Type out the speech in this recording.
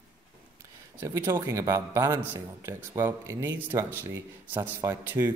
So if we're talking about balancing objects, well, it needs to actually satisfy two